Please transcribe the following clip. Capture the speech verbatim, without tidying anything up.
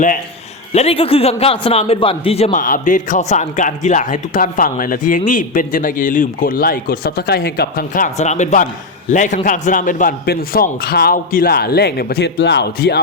และ และนี่ก็คือข้างๆสนามเอ็ดวันที่จะมาอัปเดตข่าวสารการกีฬาให้ทุกท่านฟังในนาทีแห่งนี้เป็นจังไดก็อย่าลืมกดไลค์กด Subscribe ให้กับข้างๆสนามเอ็ดวัน และข้างๆสนามเอ็ดวันเป็นซ่องข่าวกีฬาแรกในประเทศลาวที่อัป